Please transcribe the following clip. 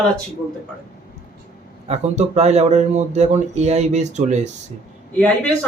চালাচ্ছি বলতে পারেন। এখন তো প্রায় ল্যাবরেটরির মধ্যে এখন এআই বেস চলে এসেছে। AI base.